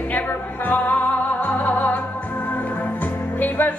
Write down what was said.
Ever part. He was.